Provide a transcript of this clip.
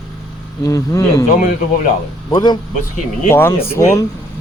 Угу. Ні, цього ми не додавали. Будем? Без хімії. Ні, Пан ні, диви. слон.